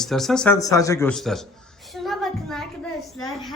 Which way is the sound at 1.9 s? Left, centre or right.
Centre.